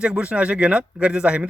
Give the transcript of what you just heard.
बुरशीनाशक घेणं गरजेचं आहे.